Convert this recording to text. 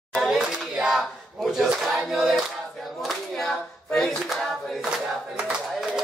Alegría, muchos años de paz y armonía. Felicidad, felicidad, felicidad.